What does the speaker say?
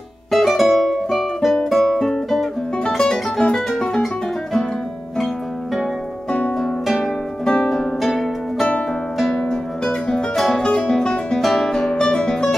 (no speech)